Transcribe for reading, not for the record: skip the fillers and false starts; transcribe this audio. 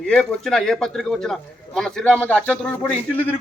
ఏ వచ్చినా ఏ పత్రిక వచ్చినా మన శ్రీరామ అత్యంతరులు కూడా ఇంటిల్లు తిరిగి.